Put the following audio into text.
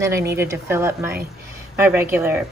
Then I needed to fill up my regular